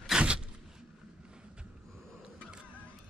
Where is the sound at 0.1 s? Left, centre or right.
Right.